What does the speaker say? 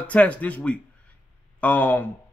Test this week.